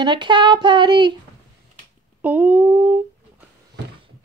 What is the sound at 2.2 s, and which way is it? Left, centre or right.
Speech, centre.